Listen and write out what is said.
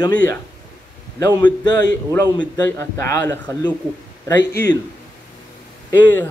الجميع. لو متضايق ولو متضايقة تعالى خليكوا رايقين. إيه؟